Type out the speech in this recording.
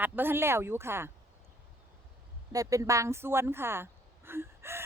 ตัดบ่ทันแล้วอยู่ค่ะ ได้เป็นบางส่วนค่ะ